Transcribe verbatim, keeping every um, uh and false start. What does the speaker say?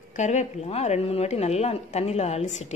கருவேப்பிலாம் ரெண்டு மூணு வாட்டி நல்லா தண்ணியில் அலசிட்டு.